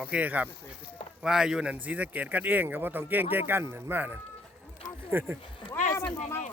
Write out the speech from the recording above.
โอเคครับ ว่าอยู่นั่นศรีสะเกษกันเองก็บ่ต้องเกรงใจกันนั่นมาน่ะ ว่ามันบ่มา